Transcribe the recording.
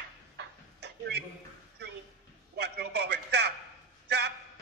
3, 2, 1. So forward. Tap, tap.